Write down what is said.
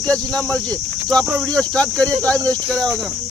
Cache ઇનામ મળશે. તો આપણો વિડીયો સ્ટાર્ટ કરીએ ટાઈમ વેસ્ટ કર્યા વગર.